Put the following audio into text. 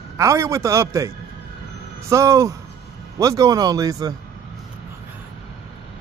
Out here with the update. So, what's going on, Lisa?